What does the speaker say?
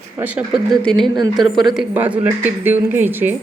अशा पद्धतीने नंतर परत एक बाजूला टिप देऊन घ्यायची.